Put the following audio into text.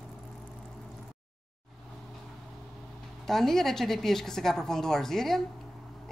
Tani reçeli i pjeshkës e ka përfunduar zierjen.